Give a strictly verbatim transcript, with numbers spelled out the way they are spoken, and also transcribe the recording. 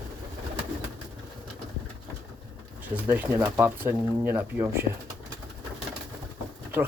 Czy zdechnie na papce, nie napiją się. Trochę.